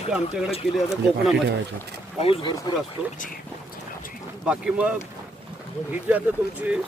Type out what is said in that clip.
आमच्याकडे केली जाते कोकणामध्ये पाऊस भरपूर असतो. बाकी मग ही जी आता तुमची.